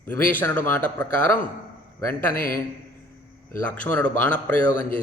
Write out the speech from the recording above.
విభీషణుడు మాట ప్రకారం వెంటనే లక్ష్మణుడు బాణప్రయోగం.